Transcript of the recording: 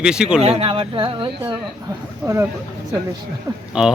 বেশি করলেন। আমারটা ওই তো 39। ও।